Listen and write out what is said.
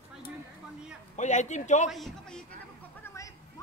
พ่อใหญ่จิ้มโจ๊ก